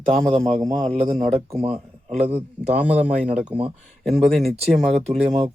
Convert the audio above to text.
தாமதமாகுமா அல்லது நடக்குமா அல்லது தாமதமாகி நடக்குமா என்பதை நிச்சயமாக துல்லியமாக.